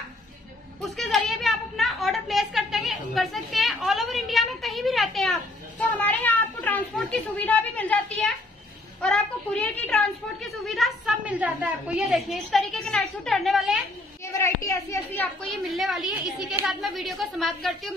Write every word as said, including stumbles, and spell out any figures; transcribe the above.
उसके जरिए भी आप अपना ऑर्डर प्लेस करते हैं कर सकते हैं। ऑल ओवर इंडिया में कहीं भी रहते हैं आप तो हमारे यहाँ आपको ट्रांसपोर्ट की सुविधा भी मिल जाती है और आपको कुरियर की ट्रांसपोर्ट की सुविधा सब मिल जाता है आपको। ये देखिए इस तरीके के नाइट सूट रहने वाले हैं। ये वैरायटी ऐसी ऐसी आपको ये मिलने वाली है। इसी के साथ मैं वीडियो को समाप्त करती हूँ।